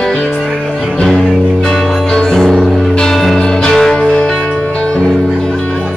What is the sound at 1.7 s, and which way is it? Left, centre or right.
Music, centre.